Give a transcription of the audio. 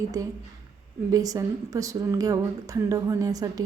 इथे बेसन पसरून घ्यावं थंड होण्यासाठी.